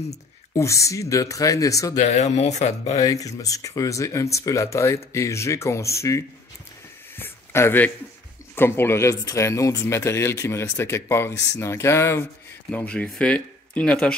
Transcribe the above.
Aussi de traîner ça derrière mon fat bike, je me suis creusé un petit peu la tête et j'ai conçu avec, comme pour le reste du traîneau, du matériel qui me restait quelque part ici dans la cave. Donc j'ai fait une attache.